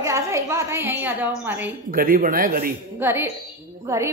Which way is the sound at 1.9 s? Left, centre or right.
Right.